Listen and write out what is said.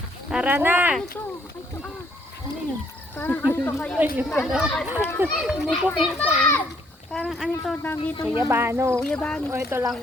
Tara na. Ano to? Ay, ito ah. Ano yun? Parang ano to kayo? Hindi ko kita. Parang ano to, tawag dito? Guyabano. Guyabano. Oh, ito lang.